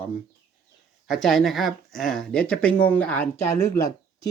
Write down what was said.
เข้าใจนะครับเดี๋ยวจะไปงงอ่านจารึกหลักที่